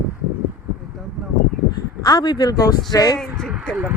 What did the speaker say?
I don't know. Ah, we will go straight. Change in Tel.